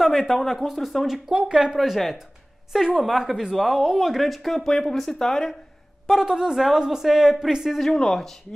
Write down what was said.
Fundamental na construção de qualquer projeto, seja uma marca visual ou uma grande campanha publicitária, para todas elas você precisa de um norte.